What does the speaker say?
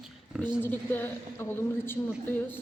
Birinci ligde olduğumuz için mutluyuz.